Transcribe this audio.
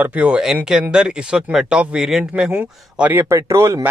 Scorpio N के अंदर इस वक्त मैं टॉप वेरिएंट में हूं और ये पेट्रोल।